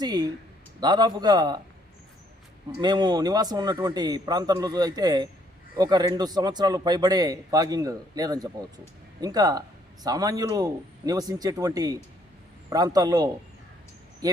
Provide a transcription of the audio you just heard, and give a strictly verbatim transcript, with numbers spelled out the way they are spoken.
దాదాపుగా మేము నివాసం ఉన్నటువంటి ప్రాంతంలో అయితే ఒక రెండు సంవత్సరాలు పైబడే ఫాగింగ్ లేదని చెప్పవచ్చు. ఇంకా సామాన్యులు నివసించేటువంటి ప్రాంతాల్లో. ఏ.